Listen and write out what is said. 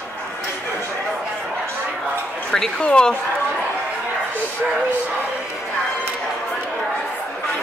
Pretty cool.